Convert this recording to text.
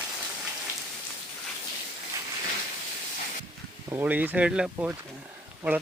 അപ്പോൾ ഈ സൈഡിലെ.